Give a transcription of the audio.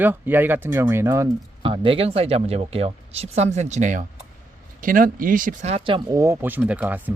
이 아이 같은 경우에는 내경 사이즈 한번 재볼게요. 13cm네요. 키는 24.5 보시면 될 것 같습니다.